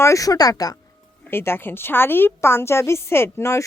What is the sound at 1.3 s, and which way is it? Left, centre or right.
Speech, left.